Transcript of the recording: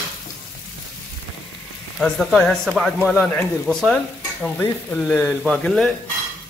أصدقائي هسه بعد ما لأن عندي البصل نضيف الباقله.